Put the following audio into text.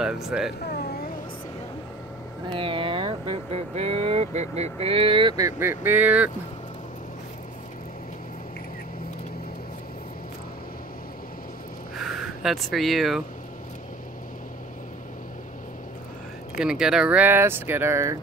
Loves it. There. Boop, boop, boop, boop, boop, boop, boop, boop, boop. That's for you. Gonna get our rest, get our